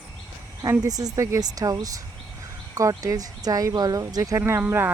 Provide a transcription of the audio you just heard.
And this is the guest house, cottage যাই বলো, যেখানে আমরা।